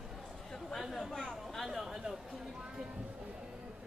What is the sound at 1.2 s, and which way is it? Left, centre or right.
Chatter, centre.